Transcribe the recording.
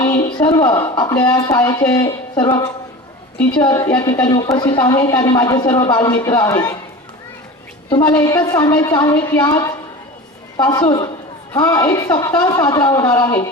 सर्व आपल्या शाळेचे सर्व टीचर या ठिकाणी उपस्थित आहेत आणि माझे सर्व बालमित्र आहेत. तुम्हाला एकच सांगायचं आहे की आज पासून हा एक सप्ताह साजरा होणार आहे.